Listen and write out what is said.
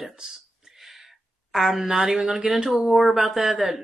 I'm not even going to get into a war about that. That